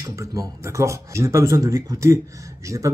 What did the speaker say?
Complètement, d'accord? Je n'ai pas besoin de l'écouter. Je n'ai pas